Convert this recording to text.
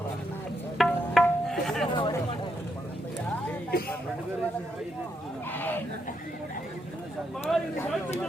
அம்மா, எனக்கு வாழ்த்துங்கள்.